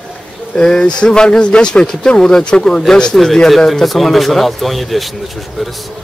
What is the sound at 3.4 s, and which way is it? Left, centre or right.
A man's voice, centre.